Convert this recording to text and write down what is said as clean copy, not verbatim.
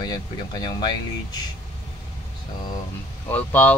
Ayan po yung kanyang mileage. So, all power.